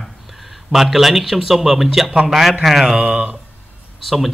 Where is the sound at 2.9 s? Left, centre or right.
Right.